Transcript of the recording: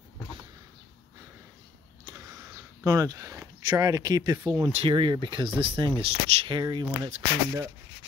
Gonna try to keep it full interior because this thing is cherry when it's cleaned up.